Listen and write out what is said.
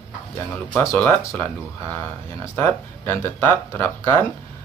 Jangan lupa sholat duha ya Ustaz, dan tetap terapkan.